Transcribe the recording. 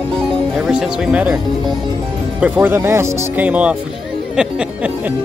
Ever since we met her. Before the masks came off.